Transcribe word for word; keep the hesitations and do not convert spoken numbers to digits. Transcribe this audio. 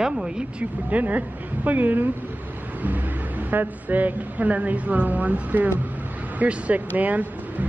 I'm gonna eat you for dinner. Look at him. That's sick. And then these little ones too. You're sick, man.